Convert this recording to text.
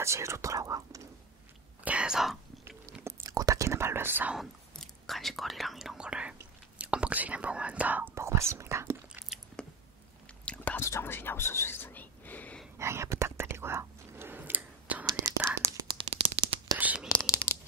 제일 좋더라고요. 그래서 코타키나발루에서 사온 간식거리랑 이런 거를 언박싱 해보면서 먹어봤습니다. 다소 정신이 없을 수 있으니 양해 부탁드리고요. 저는 일단 열심히.